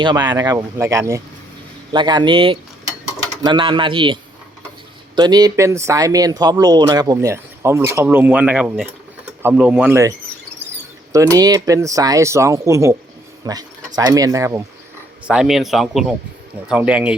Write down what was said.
เข้ามานะครับผมรายการนี้ นานๆมาที ตัวนี้เป็นสายเมนพร้อมโลนะครับผมเนี่ยพร้อมโลม้วนนะครับผมเนี่ยพร้อมโลม้วนเลย ตัวนี้เป็นสาย2คูณ6นะสายเมนนะครับผม สายเมน2คูณ6ทองแดงใ